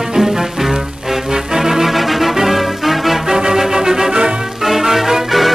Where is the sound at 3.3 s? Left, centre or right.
Centre.